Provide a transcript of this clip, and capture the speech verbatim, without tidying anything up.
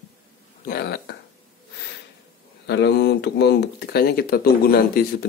Nyala. Kalau untuk membuktikannya kita tunggu nanti sebentar.